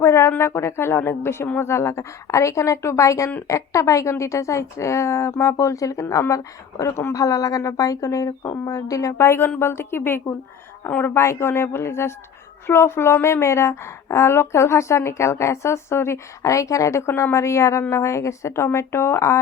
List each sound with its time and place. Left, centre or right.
0.0 s a woman's voice: left
7.1 s speech: left
9.1 s a woman's voice: left